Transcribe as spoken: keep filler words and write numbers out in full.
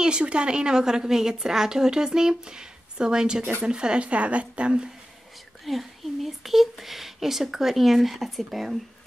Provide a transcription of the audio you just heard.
És utána én nem akarok még egyszer átöltözni, szóval én csak ezen felett felvettem. És akkor ja, így néz ki. És akkor ilyen a cipőm.